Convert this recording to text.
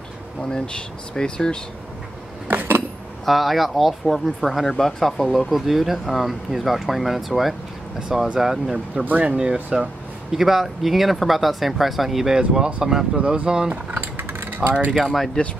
1-inch spacers. I got all four of them for 100 bucks off a local dude. He's about 20 minutes away. I saw his ad, and they're brand new, so you can get them for about that same price on eBay as well. So I'm gonna have to throw those on. I already got my disc